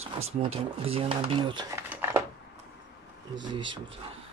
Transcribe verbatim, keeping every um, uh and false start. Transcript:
Посмотрим, где она бьет. Здесь вот.